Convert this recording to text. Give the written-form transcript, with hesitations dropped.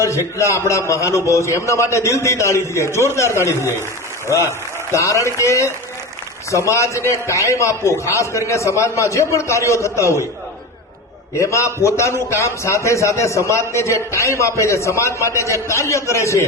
જેટલા આપણા મહાનુભાવો છે એમના માટે દિલથી તાળી થઈ જાય, જોરદાર તાળી થઈ જાય. વાહ! કારણ કે સમાજને ટાઈમ આપવો, ખાસ કરીને સમાજમાં જે પણ કાર્યો થતા હોય એમાં પોતાનું કામ સાથે સાથે સમાજને જે ટાઈમ આપે છે, સમાજ માટે જે કાર્ય કરે છે.